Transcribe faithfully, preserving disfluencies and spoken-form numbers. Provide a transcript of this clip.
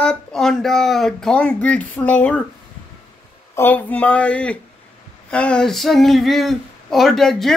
On the concrete floor of my uh, Sunnyview or the gym.